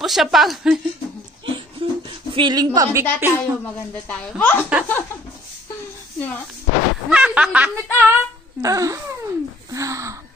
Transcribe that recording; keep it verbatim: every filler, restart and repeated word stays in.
Siya pa. Feeling pa victim. Maganda tayo, maganda tayo. Di ba? Ay, ah!